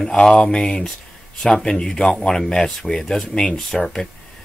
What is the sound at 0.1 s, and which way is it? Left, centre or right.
Speech, left.